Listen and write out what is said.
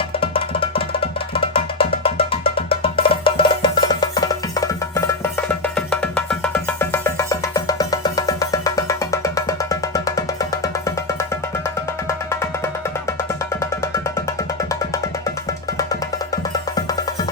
(no speech)